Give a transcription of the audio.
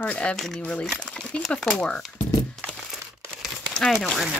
Part of the new release, I think before. I don't remember.